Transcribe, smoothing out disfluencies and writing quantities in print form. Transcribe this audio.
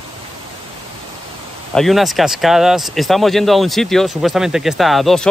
Hay unas cascadas. Estamos yendo a un sitio supuestamente que está a 2